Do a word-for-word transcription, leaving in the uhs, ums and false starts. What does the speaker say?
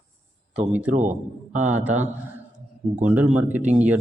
તો મિત્રો, આ હતા ગોંડલ માર્કેટિંગ યાર્ડ.